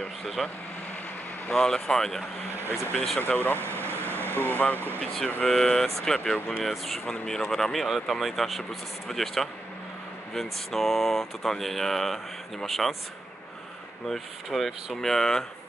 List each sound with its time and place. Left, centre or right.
0.2 s speech: centre
1.5 s speech: centre
3.2 s speech: left
3.5 s vehicle: right
4.3 s speech: left
4.7 s speech: right
5.0 s speech: centre
6.3 s speech: left
6.6 s speech: centre
14.0 s speech: centre